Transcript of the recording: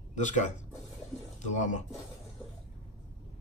This guy, the llama.